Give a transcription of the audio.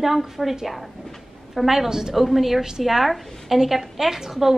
Bedanken voor dit jaar. Voor mij was het ook mijn eerste jaar. En ik heb echt gewoon